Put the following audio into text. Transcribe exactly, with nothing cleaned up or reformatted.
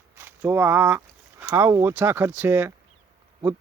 જો આ હાવ ઓછા ખર્ચે.